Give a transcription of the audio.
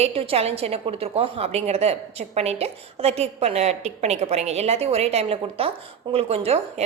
டே 2 challenge என்ன கொடுத்துருக்கோம் அப்படிங்கிறத செக் பண்ணிவிட்டு அதை டிக் பண்ணிக்க போகிறீங்க. எல்லாத்தையும் ஒரே டைமில் கொடுத்தா உங்களுக்கு கொஞ்சம்.